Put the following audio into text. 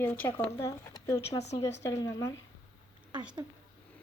Bir uçak oldu. Bir uçmasını gösterelim hemen. Açtım.